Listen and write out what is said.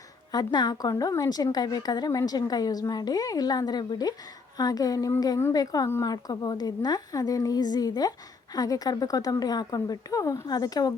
ಅದನ್ನ ಹಾಕ್ಕೊಂಡು ಮೆಣಸಿನ್ಕಾಯಿ ಬೇಕಾದರೆ ಮೆಣಸಿನ್ಕಾಯಿ ಯೂಸ್ ಮಾಡಿ, ಇಲ್ಲಾಂದರೆ ಬಿಡಿ. ಹಾಗೆ ನಿಮ್ಗೆ ಹೆಂಗೆ ಬೇಕೋ ಹಂಗೆ ಮಾಡ್ಕೋಬೋದು ಇದನ್ನ, ಅದೇನು ಈಸಿ ಇದೆ. ಹಾಗೆ ಕರ್ಬೇವು ಕೊತ್ತಂಬರಿ ಹಾಕ್ಕೊಂಡ್ಬಿಟ್ಟು ಅದಕ್ಕೆ.